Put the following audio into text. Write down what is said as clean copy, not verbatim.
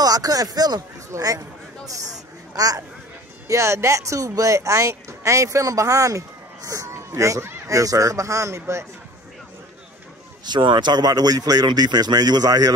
I couldn't feel him. Yeah, that too, but I ain't feeling behind me. Yes, sir. I ain't feeling behind me, but. Sharon, talk about the way you played on defense, man. You was out here.